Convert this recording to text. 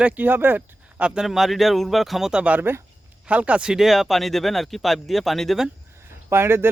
কি হবে, আপনার মাটিটার উর্বর ক্ষমতা বাড়বে। হালকা ছিটে পানি দেবেন আর কি, পাইপ দিয়ে পানি দেবেন। পানিটা।